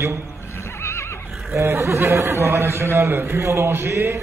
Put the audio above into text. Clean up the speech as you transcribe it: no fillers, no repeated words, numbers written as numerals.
National d'Union d'Angers.